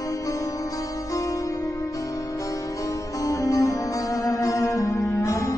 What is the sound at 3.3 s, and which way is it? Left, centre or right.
Music, left.